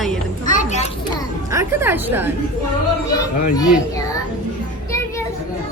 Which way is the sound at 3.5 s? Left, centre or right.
Centre.